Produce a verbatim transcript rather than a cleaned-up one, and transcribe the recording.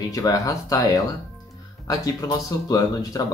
A gente vai arrastar ela aqui para o nosso plano de trabalho.